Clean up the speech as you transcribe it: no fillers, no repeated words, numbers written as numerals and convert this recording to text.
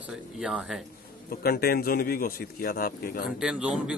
यहाँ है। तो कंटेन जोन भी घोषित किया था आपके गांव? कंटेन जोन भी।